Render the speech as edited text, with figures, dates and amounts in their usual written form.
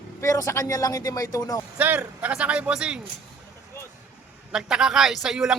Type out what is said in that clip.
Pero sa kanya lang hindi maituno. Sir, taga saan kayo, bossing? Nagtaka ka, sa iyo lang.